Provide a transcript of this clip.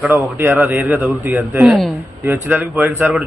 ఇక్కడ ఒకటి అర రేర్ గా తగులుతాయి అంతే. ఇది వచ్చేదానికి పోయినసారి కూడా.